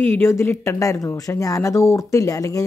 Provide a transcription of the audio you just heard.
Video ഇതിലിട്ടുണ്ടായിരുന്നു, പക്ഷെ ഞാനത് ഓർത്തില്ല. അല്ലെങ്കിൽ.